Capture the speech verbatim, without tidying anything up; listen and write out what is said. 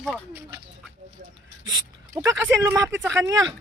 Shh! Huwag ka kasi lumapit sa kanya.